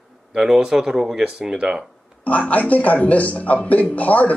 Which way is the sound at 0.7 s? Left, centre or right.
Centre.